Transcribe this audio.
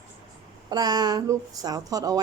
ปลาลูกสาวทอดเอาไว้